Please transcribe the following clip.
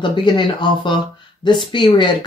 The beginning of this period.